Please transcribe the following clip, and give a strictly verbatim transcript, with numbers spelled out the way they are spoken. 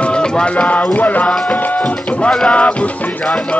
Wala wala wala busigano.